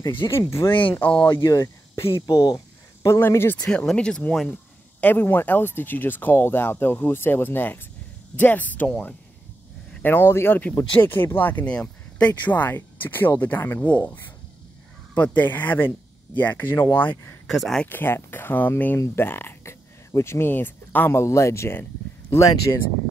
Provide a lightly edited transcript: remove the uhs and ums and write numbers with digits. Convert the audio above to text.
You can bring all your people, but let me just warn everyone else that you just called out, though, who said was next. Deathstorm and all the other people, JK Block and them, they try to kill the Diamond Wolf. But they haven't yet, because you know why? Because I kept coming back, which means I'm a legend. Legends.